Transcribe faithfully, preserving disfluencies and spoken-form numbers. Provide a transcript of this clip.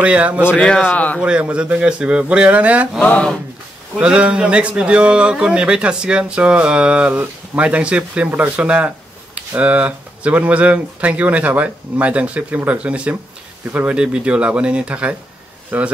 बरिया मोसानाया गासिबो बरिया मोनजोबदों गासिबो बरिया ना ने? दा जों नेक्स्ट भिडिअखौ नेबाय थासिगोन। स' माइदांस्रि फिल्म प्रडाक्सना जोबोद मोजां, thank you होनाय थाबाय माइदांस्रि फिल्म प्रडाक्सननिसिम बेफोरबायदि भिडिअ लाबोनायनि थाखाय। स'।